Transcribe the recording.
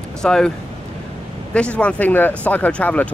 So this is one thing that Psychotraveller